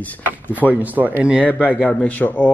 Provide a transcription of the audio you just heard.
Before you install any airbag, you gotta make sure all